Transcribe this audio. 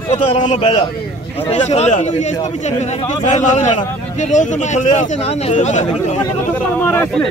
उत्थे आराम नाल बैठ जा। मैं नाल नहीं बहना। ये रोज। थल्ले आ। मारा इसने।